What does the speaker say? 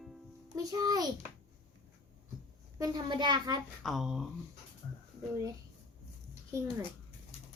ไม่ใช่ เป็นธรรมดาครับ อ๋อ ดูดิชิงหน่อย